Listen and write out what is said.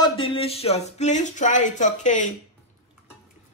Delicious. Please try it, okay?